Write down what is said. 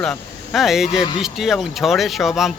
হ্যাঁ, এই যে বৃষ্টি এবং ঝড়ে সব আম।